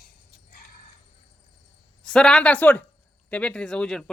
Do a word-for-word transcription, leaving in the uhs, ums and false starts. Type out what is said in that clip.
Sir, अंधार सोड, त्या बॅटरीचा उजेड.